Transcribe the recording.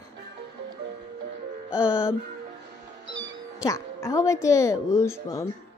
Cat. I hope I didn't lose one.